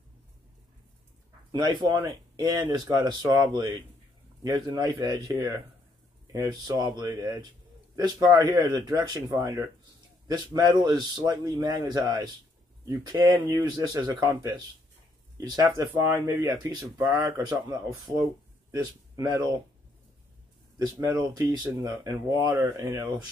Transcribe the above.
Knife on it, and it's got a saw blade. Here's the knife edge here. Here's the saw blade edge. This part here is a direction finder. This metal is slightly magnetized. You can use this as a compass. You just have to find maybe a piece of bark or something that will float this metal piece in water, and it'll